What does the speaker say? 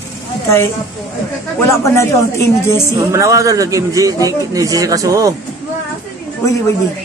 Kay wala pa na ito ang Team Jesse. Manawagan ka kay MJ ni Jessica Soho. Pwede, pwede.